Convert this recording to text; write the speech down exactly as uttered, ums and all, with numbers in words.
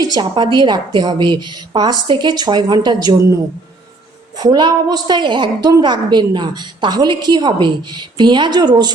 চাপা দিয়ে রাখতে হবে পাঁচ থেকে ছয় ঘন্টার জন্য। খোলা অবস্থায় একদম রাখবেন না, তাহলে কি হবে, পেঁয়াজ ও রসুন।